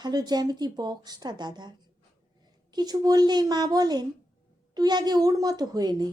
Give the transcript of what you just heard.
ভালো জ্যামিতি বক্সটা দাদার। কিছু বললেই মা বলেন, তুই আগে ওর মতো হয়ে নে।